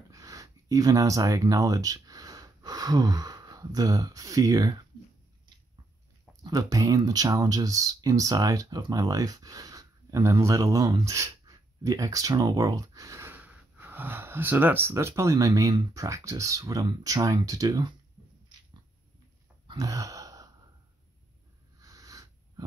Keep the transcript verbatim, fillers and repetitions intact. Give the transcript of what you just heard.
Even as I acknowledge whew, the fear, the pain, the challenges inside of my life, and then let alone the external world. So that's that's probably my main practice, what I'm trying to do.